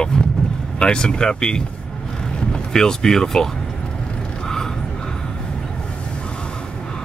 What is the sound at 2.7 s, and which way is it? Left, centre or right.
Speech, centre.